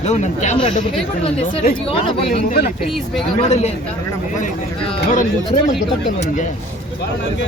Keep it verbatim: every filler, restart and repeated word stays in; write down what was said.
ನನ್ನ ಕ್ಯಾಮ್ರಾ ಅಡ್ಡ. ಹೇಳ್ಬಿಟ್ಟು ಬಂದೆ, sir, we all waiting, please ಬೇಗ ಬನ್ನಿ ಅಂತ. ನೋಡಲ್ಲಿ, ಫ್ರೇಮಲ್ಲಿ ಗೊತ್ತಾಗ್ತಲ್ಲ ನಿಮಗೆ.